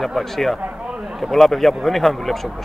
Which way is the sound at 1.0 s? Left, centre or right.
Centre.